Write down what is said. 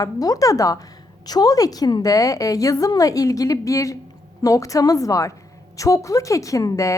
Burada da çoğul ekinde yazımla ilgili bir noktamız var. Çokluk ekinde.